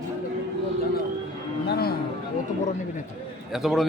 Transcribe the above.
না না, অত বড় নেবে না তো। এত বড়।